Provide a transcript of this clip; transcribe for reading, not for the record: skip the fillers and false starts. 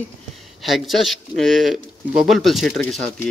Hexa bubble pulsator के साथ।